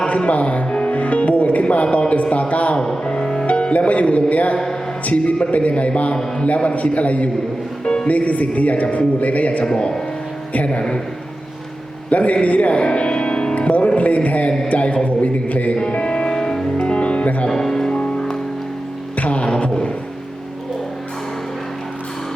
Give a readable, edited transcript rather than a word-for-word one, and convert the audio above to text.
ขึ้นมา บวชขึ้นมาตอนเดอะสตาร์9แล้วมาอยู่ตรงเนี้ยชีวิตมันเป็นยังไงบ้าง แล้วมันคิดอะไรอยู่ นี่คือสิ่งที่อยากจะพูดและก็อยากจะบอกแค่นั้น และเพลงนี้เนี่ย มันก็เป็นเพลงแทนใจของผมอีกหนึ่งเพลง นะครับ ท่าครับผม